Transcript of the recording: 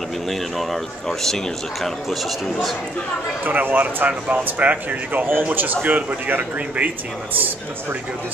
To be leaning on our seniors to kind of push us through this. Don't have a lot of time to bounce back here. You go home, which is good, but you got a Green Bay team that's pretty good this